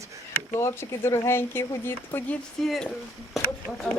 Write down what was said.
Хлопчики дорогенькі, ходіть, ходіть всі.